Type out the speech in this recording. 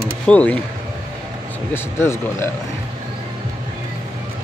The pulley, so I guess it does go that way.